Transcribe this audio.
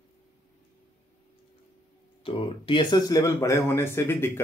तो TSH level बढ़े होने से भी दिक्कत।